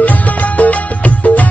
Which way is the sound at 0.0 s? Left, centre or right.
Left.